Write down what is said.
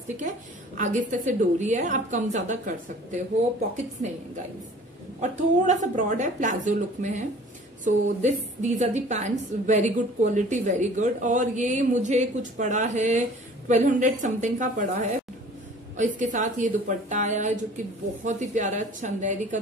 ठीक है, आगे इस तरह से डोरी है, आप कम ज्यादा कर सकते हो, पॉकेट्स नहीं है गाइस, और थोड़ा सा ब्रॉड है, प्लाजो लुक में है। So these are the pants, very good quality, very good. और ये मुझे कुछ पड़ा है 1200 समथिंग का पड़ा है। और इसके साथ ये दुपट्टा आया है जो कि बहुत ही प्यारा चंदेरी का।